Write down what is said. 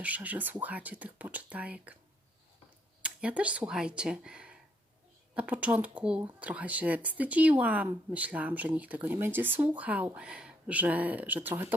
Cieszę, że słuchacie tych poczytajek. Ja też, słuchajcie, na początku trochę się wstydziłam, myślałam, że nikt tego nie będzie słuchał, że trochę to